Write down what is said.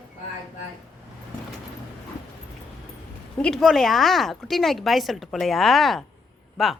பாய் பாய். இங்கிட்டு போகலையா? குட்டி நாய்க்கு பாய் சொல்லிட்டு போகலையா? வா.